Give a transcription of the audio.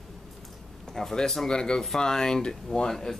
Now for this, I'm going to go find one of